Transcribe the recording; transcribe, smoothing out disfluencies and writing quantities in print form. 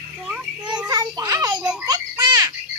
Ngươi không trả thì đừng trách ta.